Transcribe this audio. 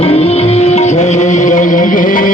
Jai Gange.